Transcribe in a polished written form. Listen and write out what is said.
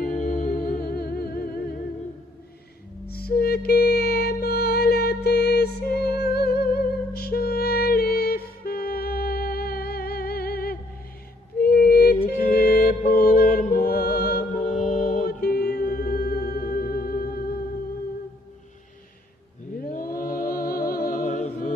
Ce qui est mal à tes yeux, je l'ai fait. Pitié pour moi, mon Dieu.